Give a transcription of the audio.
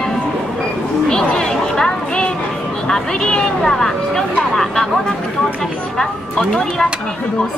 22番ゲートに炙り縁側一皿まもなく到着します。お取り忘れにご。